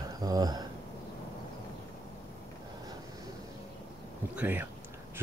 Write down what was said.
Okay.